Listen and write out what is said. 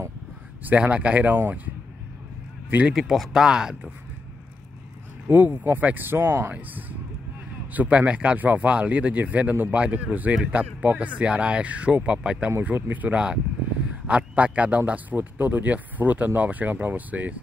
Serra na carreira onde? Felipe Portado, Hugo Confecções, Supermercado Jeová, líder de venda no bairro do Cruzeiro, Itapipoca, Ceará. É show, papai. Tamo junto, misturado. Atacadão das frutas, todo dia fruta nova chegando pra vocês.